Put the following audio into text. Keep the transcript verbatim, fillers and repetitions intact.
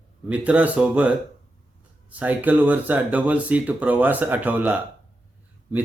मित्रासोबत सायकलवरचा double seat प्रवास आठवला.